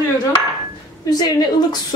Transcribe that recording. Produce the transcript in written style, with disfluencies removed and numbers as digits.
Alıyorum. Üzerine ılık su.